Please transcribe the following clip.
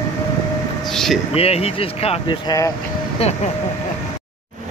Shit. Yeah, he just cocked his hat.